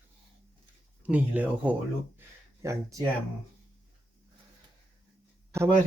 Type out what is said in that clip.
นี่เลยโอ้โหรูปอย่างแจ่ม ถ้ามา